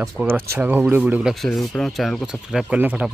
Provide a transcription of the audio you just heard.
आपको अगर अच्छा लगा हो वीडियो को लाइक शेयर जरूर करें और चैनल को सब्सक्राइब कर लें फटाफट।